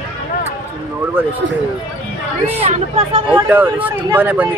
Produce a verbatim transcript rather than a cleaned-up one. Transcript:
ನೋಡ್ಬೋದು ಎಷ್ಟು out rush ತುಂಬಾನೇ ಬಂದಿದೆ.